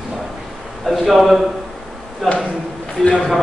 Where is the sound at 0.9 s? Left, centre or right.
Centre.